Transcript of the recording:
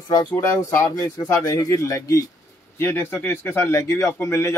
Frock suit है, साथ में इसके साथ रहेगी लेगी। ये देख सकते हो इसके साथ लेगी भी आपको मिलने।